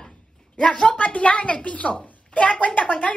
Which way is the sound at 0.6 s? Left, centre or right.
Left.